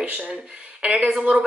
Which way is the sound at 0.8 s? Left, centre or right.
Right.